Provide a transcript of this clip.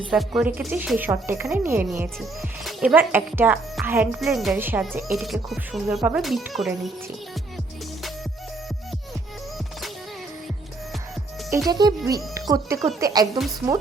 Reserve করে রেখেছি, সেই সরটা এখানে নিয়ে নিয়েছি। এবার একটা হ্যান্ড ব্লেন্ডারের সাহায্যে এটাকে খুব সুন্দরভাবে বিট করে নিচ্ছি। এটাকে বিট করতে করতে একদম স্মুথ।